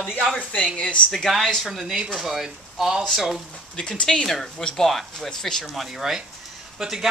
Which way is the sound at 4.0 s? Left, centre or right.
Centre.